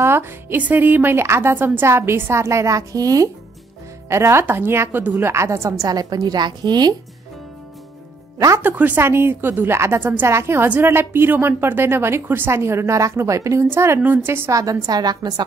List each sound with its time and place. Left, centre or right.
0.0 s a woman's voice: right
2.4 s a woman's voice: right
4.1 s a woman's voice: right
8.6 s a woman's voice: right
14.5 s a woman's voice: right